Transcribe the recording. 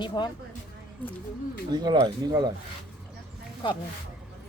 นี่พร้อม อันนี้ก็อร่อย นี่ก็อร่อย ขอบเลย